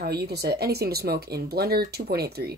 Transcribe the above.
How you can set anything to smoke in Blender 2.83.